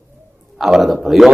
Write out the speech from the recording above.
அவர் அதை